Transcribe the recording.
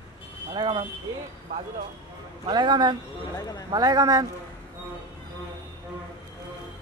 Malaika ma'am, Malaika ma'am, Malaika ma'am.